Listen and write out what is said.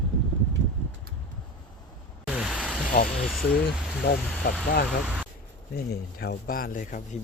ออกมาซื้อนมกลับบ้านครับ นี่แถวบ้านเลยครับ.